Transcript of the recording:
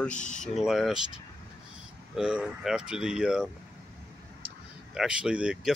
First and last, after the actually the gift.